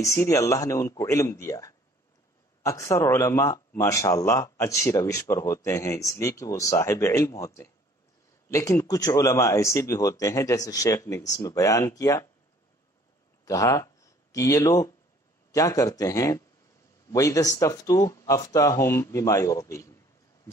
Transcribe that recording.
इसीलिए अल्लाह ने उनको इल्म दिया है। अक्सर उलमा माशाअल्लाह अच्छी रविश पर होते हैं, इसलिए कि वो साहिब इल्म होते हैं। लेकिन कुछ उलमा ऐसे भी होते हैं, जैसे शेख ने इसमें बयान किया, कहा कि ये लोग क्या करते हैं, वैदस्तफ्तू अफ्ताहुम बिमा युर्दीहिम।